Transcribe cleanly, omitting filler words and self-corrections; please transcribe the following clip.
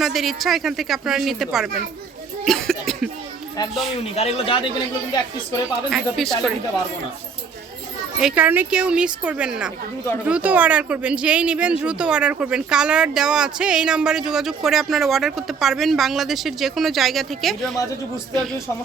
আপনাদের ইচ্ছা, এখান থেকে আপনারা নিতে পারবেন। একদম ইউনিক। আর এগুলো যা দেখবেন, এগুলো কিন্তু এক পিস করে পাবেন, দুটো পিস এক piece করে। চাইলে দিতে পারবো না। এই কারণে কেউ মিস করবেন না, দ্রুত অর্ডার করবেন। যেই নেবেন দ্রুত অর্ডার করবেন। কালার দেওয়া আছে, এই নাম্বারে যোগাযোগ করে আপনারা অর্ডার করতে পারবেন বাংলাদেশের যে কোনো জায়গা থেকে। ভিডিওর মাঝে যদি বুঝতে আর যদি সমস্যা।